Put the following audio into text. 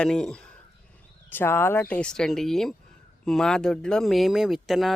అని చాలా టేస్ట్ అండి. మా దొడ్లో మేమే విత్తనాలు.